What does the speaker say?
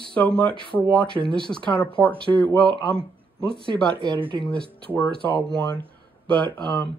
So much for watching. This is kind of part two. Well, let's see about editing this to where it's all one. But